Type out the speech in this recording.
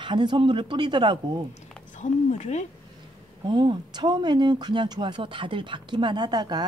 많은 선물을 뿌리더라고. 선물을? 처음에는 그냥 좋아서 다들 받기만 하다가.